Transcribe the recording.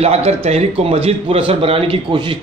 लाकर तहरीक को मजीद पुरअसर बनाने की कोशिश।